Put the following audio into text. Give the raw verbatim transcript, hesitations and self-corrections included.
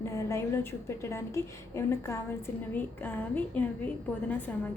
లైవ్లో చూపెట్టడానికి ఏమైనా కావాల్సినవి అవి అవి బోధనా సామాగ్రి.